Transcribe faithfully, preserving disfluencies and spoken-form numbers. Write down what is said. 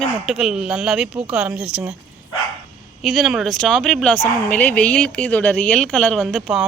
மொட்டுக்கள் நல்லாவே பூக்க ஆரம்பிச்சிருச்சுங்க. இது நம்மளோட ஸ்ட்ராபெரி பிளாசம். உண்மையிலே வெயிலுக்கு இதோட ரியல் கலர் வந்து பா.